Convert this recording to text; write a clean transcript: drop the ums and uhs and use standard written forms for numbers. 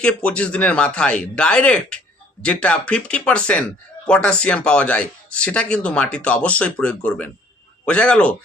25 দিনের মাথায় ডাইরেক্ট যেটা 50% পটাশিয়াম পাওয়া যায় সেটা কিন্তু মাটিতে অবশ্যই প্রয়োগ করবেন। বোঝা গেল?